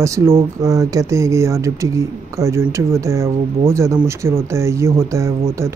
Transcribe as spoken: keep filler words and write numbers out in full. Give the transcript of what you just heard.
ऐसे लोग कहते हैं कि यार डिप्टी का जो इंटरव्यू होता है वो बहुत ज़्यादा मुश्किल होता है, ये होता है, वो होता है।